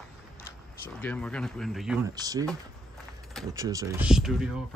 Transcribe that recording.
So again, we're going to go into Unit C, which is a studio.